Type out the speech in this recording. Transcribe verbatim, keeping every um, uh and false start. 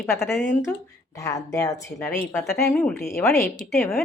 এই পাতাটা কিন্তু ঢাক দেওয়া ছিল, আর এই পাতাটা আমি উল্টে এবার এই পিঠটা এভাবে।